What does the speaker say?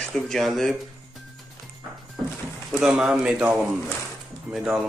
Məktub gəlib. Bu da mənim medalımdır. Medalım.